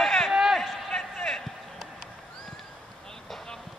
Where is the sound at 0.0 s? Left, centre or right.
Centre.